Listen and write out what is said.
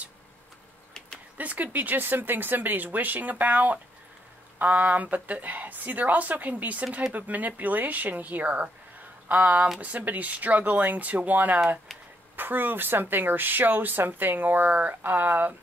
This could be just something somebody's wishing about. But see, there also can be some type of manipulation here. Somebody struggling to want to prove something or show something or